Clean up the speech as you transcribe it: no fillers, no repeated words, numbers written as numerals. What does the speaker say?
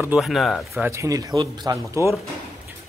برضو إحنا فاتحين الحوض بتاع الموتور.